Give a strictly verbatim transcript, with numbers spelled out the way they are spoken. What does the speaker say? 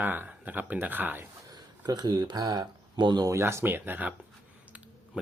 นะครับ เป็นตะข่าย ก็คือผ้าโมโนยัสเมดนะครับ